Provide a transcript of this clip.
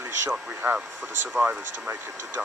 Shot we have for the survivors to make it to.